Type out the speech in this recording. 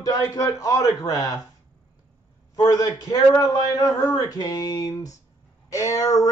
Die cut autograph for the Carolina Hurricanes, Erik.